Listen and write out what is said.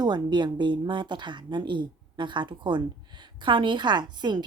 ส่วนเบี่ยงเบนมาตรฐานนั่นเองนะคะทุกคน คราวนี้ค่ะสิ่ง